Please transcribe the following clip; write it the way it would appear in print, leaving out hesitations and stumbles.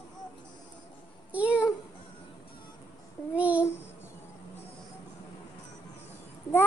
U V.